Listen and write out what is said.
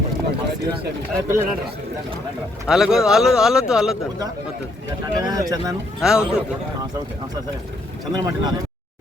అరే పిల్లలు రండిరా, రండిరా. వాళ్ళకు వాళ్ళొద్దు, వాళ్ళొద్దు, వద్దు. చందను. వద్దు వద్దు. సరే, ఓకే. సరే సరే, చందనం అంటే నాదే.